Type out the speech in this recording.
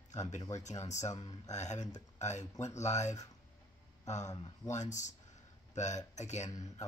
I've been working on some. I went live once, but again, I